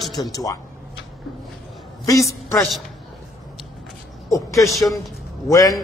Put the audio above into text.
2021. This pressure occasioned when